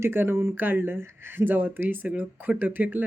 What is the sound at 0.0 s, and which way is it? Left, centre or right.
Speech, right.